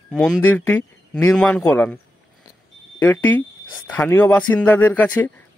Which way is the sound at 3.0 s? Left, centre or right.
Centre.